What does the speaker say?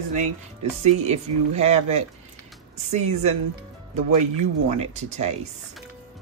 To see if you have it seasoned the way you want it to taste.